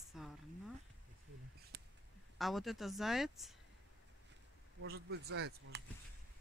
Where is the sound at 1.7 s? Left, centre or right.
Right.